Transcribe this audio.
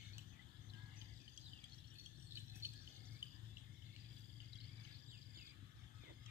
(no speech)